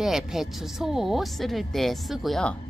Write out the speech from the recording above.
배추 소 쓸을 때 쓰고요.